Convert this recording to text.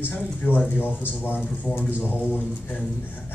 How do you feel like the offensive line performed as a whole, and